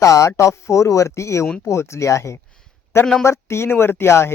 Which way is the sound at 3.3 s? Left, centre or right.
Left.